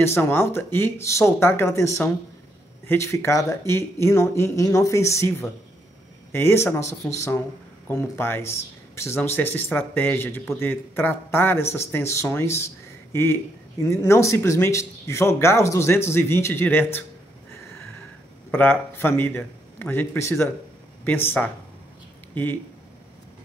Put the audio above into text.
Tensão alta e soltar aquela tensão retificada e inofensiva. É essa a nossa função como pais. Precisamos ter essa estratégia de poder tratar essas tensões e não simplesmente jogar os 220 direto para a família. A gente precisa pensar e